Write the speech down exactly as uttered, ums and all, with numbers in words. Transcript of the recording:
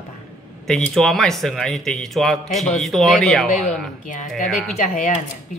第二逝莫算啊，因为第二逝去拄了啊。买无物件，该买几只虾仔尔。